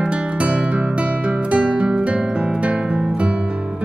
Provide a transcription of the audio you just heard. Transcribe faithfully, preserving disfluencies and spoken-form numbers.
(no speech)